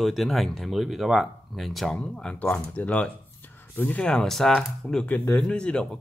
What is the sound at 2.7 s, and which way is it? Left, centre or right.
Speech, left.